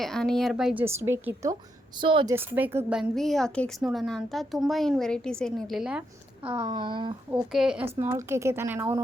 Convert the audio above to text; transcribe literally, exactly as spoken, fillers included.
Near by just ಬೇಕಿತ್ತು. So just ಬೇಕಿಗೆ ಬಂದ್ವಿ, ಆ ಕೇಕ್ಸ್ ನೋಡೋಣ ಅಂತ. ತುಂಬ ಏನು ವೆರೈಟೀಸ್ ಏನಿರಲಿಲ್ಲ. ಓಕೆ, ಸ್ಮಾಲ್ ಕೇಕೆ ತಾನೇ ನಾವು.